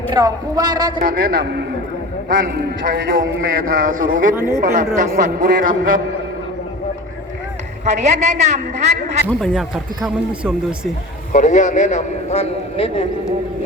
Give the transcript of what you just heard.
รองผู้ว่าราช การแนะนำท่านชัยยงเมธาสุรวิทย์ปลัดจังหวัดบุรีรัมย์ครับ ขออนุญาตแนะนำท่าน บรรยากาศคึกคักไหมผู้ชมดูสิ ขออนุญาตแนะนำท่านนิติ